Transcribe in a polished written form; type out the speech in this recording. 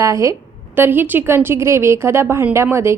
आहे. तर ही चिकनची ग्रेव्ही एखाद्या भांड्यामध्ये.